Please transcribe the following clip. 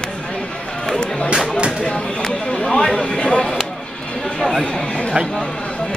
はい。